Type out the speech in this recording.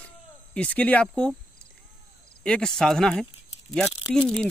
इसके लिए आपको एक साधना है या 3 दिन।